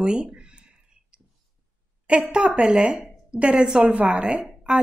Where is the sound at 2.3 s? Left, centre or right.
Centre.